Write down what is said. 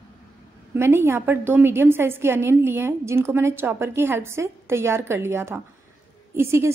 मैंने यहाँ पर 2 मीडियम साइज़ के अनियन लिए हैं जिनको मैंने चॉपर की हेल्प से तैयार कर लिया था। इसी के